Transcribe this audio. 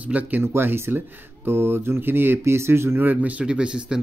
বিলাক কেনেকুৱা আহিছিলে। তো যোনখিনি APSCৰ junior administrative assistant.